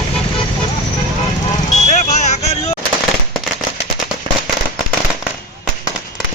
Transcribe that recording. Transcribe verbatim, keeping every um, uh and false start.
એ ભાઈ, આગળ.